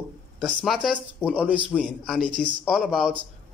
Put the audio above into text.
The smartest will always win, and it is all about